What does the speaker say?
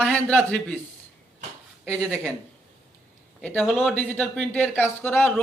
Mahindra three piece, এই যে দেখেন, এটা হলো ডিজিটাল প্রিন্টের কাজ করা।